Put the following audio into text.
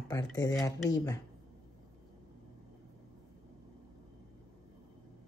Parte de arriba.